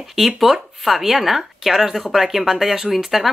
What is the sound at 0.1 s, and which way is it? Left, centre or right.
Speech, centre.